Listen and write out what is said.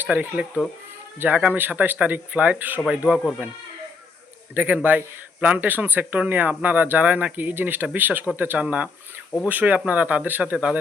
তারিখ লিখতো যে আগামী 27 তারিখ ফ্লাইট, সবাই দোয়া করবেন। দেখেন ভাই, প্লান্টেশন সেক্টর নিয়ে আপনারা যারাই নাকি এই জিনিসটা বিশ্বাস করতে চান না, অবশ্যই আপনারা তাদের সাথে তাদের।